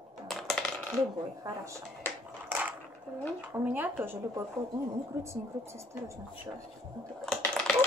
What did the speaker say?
Так, любой, хорошо. У меня тоже любой. Не крути, не крути, осторожно. Все.